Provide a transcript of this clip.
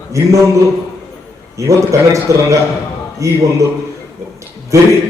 ಇನ್ನೊಂದು, ಇವತ್ತು ಕನ್ನಡ ಚಿತ್ರರಂಗ ಈ ಒಂದು ವೆರಿ.